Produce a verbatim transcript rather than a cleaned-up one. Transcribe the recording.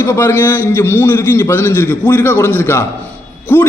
இப்போ பாருங்க, இங்கே மூணு இருக்குது, இங்கே பதினஞ்சு இருக்குது. கூடி இருக்கா குறைஞ்சிருக்கா? கூடி.